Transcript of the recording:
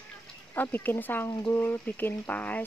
Bikin sanggul, bikin paes.